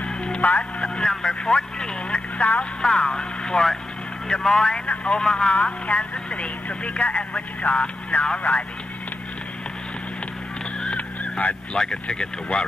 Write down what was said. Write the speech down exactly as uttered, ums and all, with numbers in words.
Bus number fourteen, southbound for Des Moines, Omaha, Kansas City, Topeka, and Wichita, now arriving. I'd like a ticket to Juarez.